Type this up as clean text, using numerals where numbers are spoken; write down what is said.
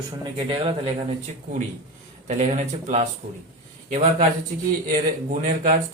শূন্য কেটে গেল, তাহলে এখানে হচ্ছে 20, তাহলে এখানে হচ্ছে প্লাস 20। এবার কাজ হচ্ছে কি এর গুণের কাজ।